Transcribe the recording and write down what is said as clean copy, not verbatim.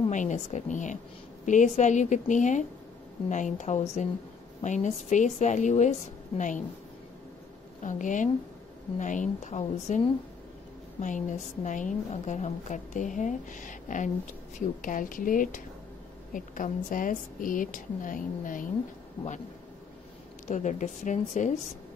Minus करनी है। Place value कितनी है? 9000 minus face value is 9. Again 9000 minus 9 अगर हम करते हैं and if you calculate, it comes as 8991. तो the difference is